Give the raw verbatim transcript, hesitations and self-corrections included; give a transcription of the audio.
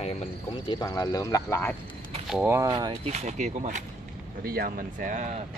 Này mình cũng chỉ toàn là lượm lặt lại của chiếc xe kia của mình. Và bây giờ mình sẽ.